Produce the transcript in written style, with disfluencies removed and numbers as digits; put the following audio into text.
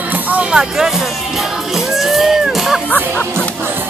Oh my goodness.